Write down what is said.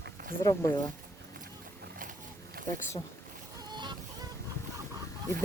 Зробила. Так що.